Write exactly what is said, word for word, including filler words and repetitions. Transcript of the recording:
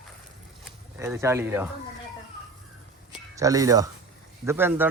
ഏത് ചളിയിലോ? ചളിയിലോ? ഇതിപ്പോ എന്താണ്?